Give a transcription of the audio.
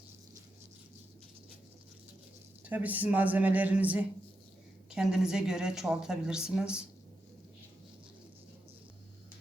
Tabii siz malzemelerinizi kendinize göre çoğaltabilirsiniz.